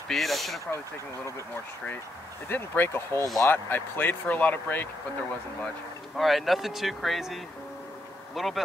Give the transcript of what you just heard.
Speed. I should have probably taken a little bit more straight. It didn't break a whole lot. I played for a lot of break, but there wasn't much. All right, nothing too crazy. A little bit.